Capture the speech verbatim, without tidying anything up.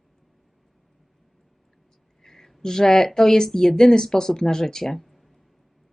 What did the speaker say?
Że to jest jedyny sposób na życie.